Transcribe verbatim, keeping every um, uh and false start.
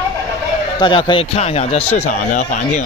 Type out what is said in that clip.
大家可以看一下这市场的环境。